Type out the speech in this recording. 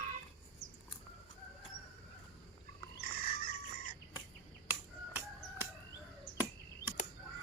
(no speech)